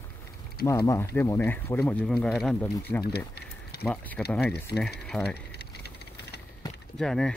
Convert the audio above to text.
まあまあ、でもね、これも自分が選んだ道なんで、まあ仕方ないですね。はい。じゃあね、